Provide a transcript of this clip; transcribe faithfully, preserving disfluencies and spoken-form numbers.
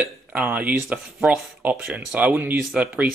Uh, use the froth option. So I wouldn't use the pre.